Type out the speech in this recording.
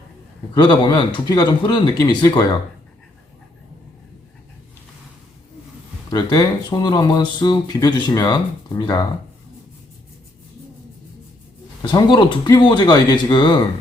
그러다 보면 두피가 좀 흐르는 느낌이 있을 거예요. 그럴 때 손으로 한번 쑥 비벼주시면 됩니다. 참고로 두피 보호제가 이게 지금